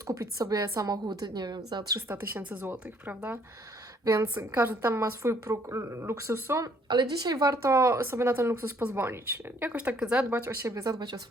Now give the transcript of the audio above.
Kupić sobie samochód, nie wiem, za 300 tysięcy złotych, prawda? Więc każdy tam ma swój próg luksusu, ale dzisiaj warto sobie na ten luksus pozwolić. Jakoś tak zadbać o siebie, zadbać o